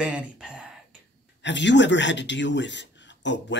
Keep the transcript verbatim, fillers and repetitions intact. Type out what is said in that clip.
Fanny pack. Have you ever had to deal with a